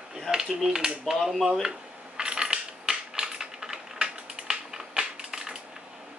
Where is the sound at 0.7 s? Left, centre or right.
Centre.